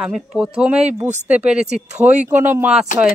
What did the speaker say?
আমি প্রথমেই বুঝতে পেরেছি থই কোনো মাছ হয়।